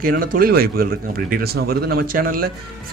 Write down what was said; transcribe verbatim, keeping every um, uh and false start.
என்னென்ன தொழில் வாய்ப்புகள் இருக்குது அப்படி டீட்டெயில்ஸ்லாம் வருது நம்ம சேனலில்.